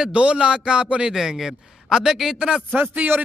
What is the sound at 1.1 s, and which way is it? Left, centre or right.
A man's voice, centre.